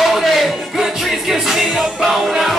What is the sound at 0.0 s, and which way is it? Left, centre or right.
Music, centre.